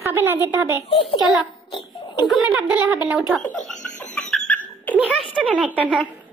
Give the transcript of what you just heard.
হবে না, যেতে হবে, চলো। ঘুমের ভাব ধরলে হবে না, উঠো। তুমি হাসছো কেন একটা না?